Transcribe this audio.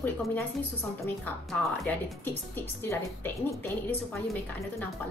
Kulit kombinasi ni susah untuk makeup. Tak, dia ada tips-tips dia, ada teknik-teknik dia supaya makeup anda tu nampak.